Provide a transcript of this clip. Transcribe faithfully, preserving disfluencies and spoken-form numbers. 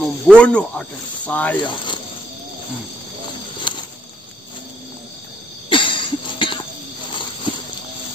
Membunuh adik saya.